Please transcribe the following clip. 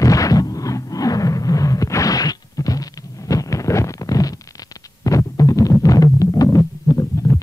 (no speech)